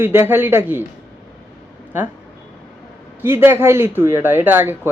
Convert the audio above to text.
তুই দেখাইলিটা কি? হ্যাঁ, কি দেখাইলি তুই? এটা এটা আগে।